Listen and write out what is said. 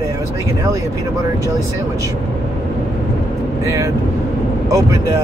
I was making Ellie a peanut butter and jelly sandwich and opened